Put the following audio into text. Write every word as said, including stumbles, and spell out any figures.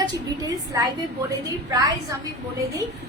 Details লাইভে বলে দিই, প্রাইস আমি বলে দিই।